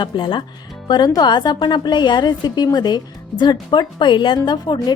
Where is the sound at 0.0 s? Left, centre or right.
Left.